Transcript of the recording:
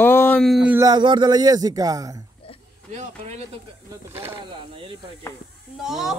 Con la gorda la Jessica. Yo, pero ahí le tocara a la Nayeli para que... No.